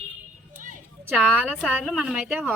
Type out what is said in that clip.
చాలా సార్లు మనమైతే.